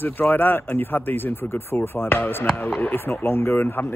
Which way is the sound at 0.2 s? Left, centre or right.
Left.